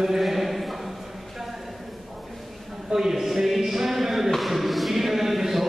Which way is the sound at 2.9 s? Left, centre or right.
Centre.